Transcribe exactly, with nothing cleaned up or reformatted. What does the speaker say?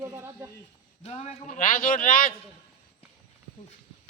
রাজ ওঠ, রাজ।